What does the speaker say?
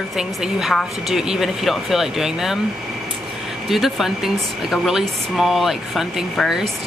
Things that you have to do even if you don't feel like doing them. Do the fun things, like a really small, like fun thing first.